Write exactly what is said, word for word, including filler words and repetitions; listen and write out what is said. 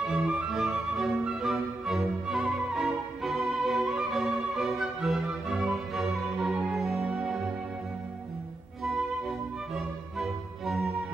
(no speech)